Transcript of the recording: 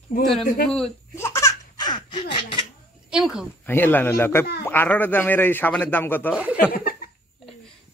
তোর ভূত। এম খাও। এলা না, কয় 18 দামের এই সাবানের দাম কত?